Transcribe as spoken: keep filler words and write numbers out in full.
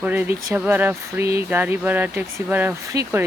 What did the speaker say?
পরে রিক্সা ভাড়া ফ্রি, গাড়ি ভাড়া, ট্যাক্সি ভাড়া ফ্রি করে।